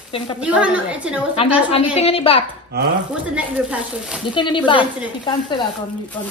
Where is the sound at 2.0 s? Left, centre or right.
Centre.